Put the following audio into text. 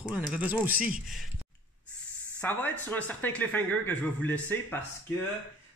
On en avait besoin aussi. Ça va être sur un certain cliffhanger que je vais vous laisser parce que.